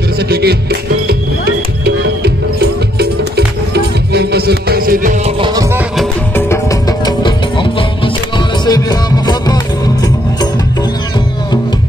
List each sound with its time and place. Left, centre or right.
0.3 s music: right
5.4 s music: centre
5.9 s music: centre